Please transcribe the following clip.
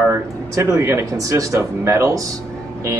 Are typically going to consist of metals.